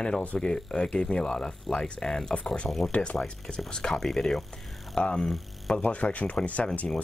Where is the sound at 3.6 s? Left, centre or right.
Centre.